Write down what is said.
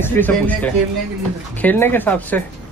मिस्त्री से पूछते हैं, खेलने के हिसाब से।